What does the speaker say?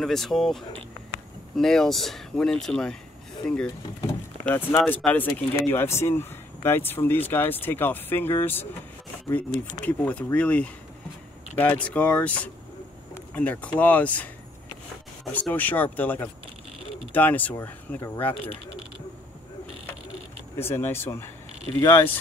Of his whole nails went into my finger. That's not as bad as they can get you. I've seen bites from these guys take off fingers, leave people with really bad scars, and their claws are so sharp, they're like a dinosaur, like a raptor. This is a nice one. If you guys